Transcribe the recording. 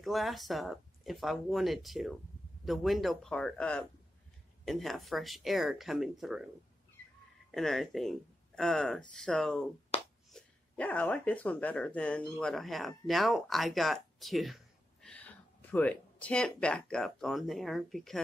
Glass up if I wanted to, the window part up, and have fresh air coming through and everything. So yeah, I like this one better than what I have. Now I got to put tent back up on there because